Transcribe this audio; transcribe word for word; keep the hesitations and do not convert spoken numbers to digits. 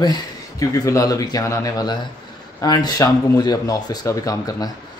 क्योंकि फ़िलहाल अभी क्यान आने वाला है एंड शाम को मुझे अपना ऑफिस का भी काम करना है।